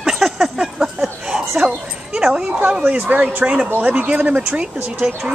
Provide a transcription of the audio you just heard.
So, you know, he probably is very trainable. Have you given him a treat? Does he take treats?